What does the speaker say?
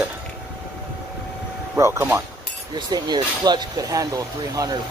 Bro, come on. You're saying your clutch could handle 300,